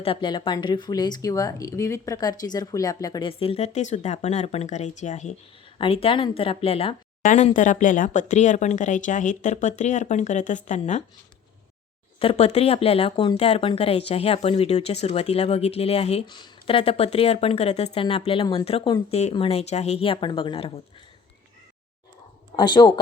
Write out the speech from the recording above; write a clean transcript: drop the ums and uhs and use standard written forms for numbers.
आपल्याला पांढरी फुले किंवा विविध प्रकारची जर फुले आपल्याकडे असतील तर ते सुद्धा आपण अर्पण करायचे आहे. आणि त्यानंतर आपल्याला पत्री अर्पण करायचे आहेत. तर पत्री अर्पण करत असताना तर पत्री आपल्याला कोणत्या अर्पण करायच्या हे आपण व्हिडिओच्या सुरुवातीला बघितलेले आहे. तर आता पत्री अर्पण करत असताना आपल्याला मंत्र कोणते म्हणायचे आहे हे आपण बघणार आहोत. अशोक.